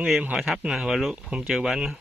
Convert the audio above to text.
Im hỏi thấp nè và luôn phòng trừ bệnh.